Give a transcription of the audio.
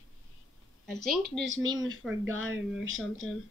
I think this meme is for garden or something.